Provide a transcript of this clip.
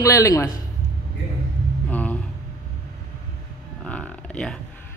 Keliling, Mas. Oh. Ah, ya.